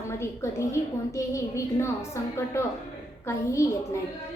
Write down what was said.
मध्ये कधीही कोणतेही विघ्न, संकट काहीही येत नाही.